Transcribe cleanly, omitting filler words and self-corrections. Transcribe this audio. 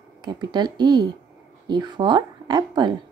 Capital A, A for apple.